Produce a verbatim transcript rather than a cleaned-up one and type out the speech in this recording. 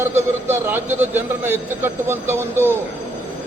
ವಿರುದ್ಧ ರಾಜ್ಯದ ಜನರನ್ನ ಎತ್ತಿ ಕಟ್ಟುವಂತ ಒಂದು.